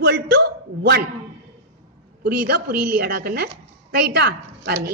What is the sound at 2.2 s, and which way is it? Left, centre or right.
A woman's voice, right.